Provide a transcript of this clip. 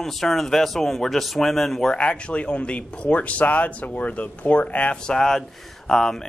On the stern of the vessel and we're just swimming. We're actually on the port side, so we're the port aft side.